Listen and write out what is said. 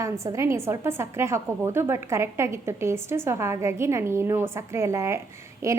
ಅನ್ಸಿದ್ರೆ ನೀವು ಸ್ವಲ್ಪ ಸಕ್ಕರೆ ಹಾಕ್ಕೋಬೋದು, ಬಟ್ ಕರೆಕ್ಟಾಗಿತ್ತು ಟೇಸ್ಟು. ಸೊ ಹಾಗಾಗಿ ನಾನು ಏನು ಸಕ್ಕರೆ ಎಲ್ಲ ಏನು.